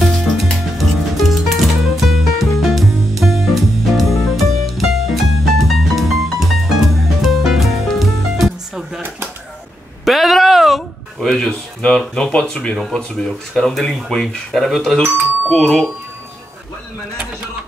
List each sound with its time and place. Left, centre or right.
0.0 s music: centre
10.0 s a sound: centre
12.1 s speech: centre
13.5 s speech: centre